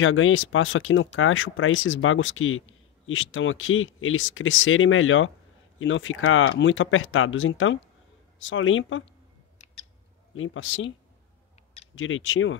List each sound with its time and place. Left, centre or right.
0.0 s speech: left
10.3 s speech: left
11.9 s speech: left